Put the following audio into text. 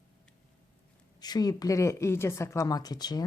Şu ipleri iyice saklamak için.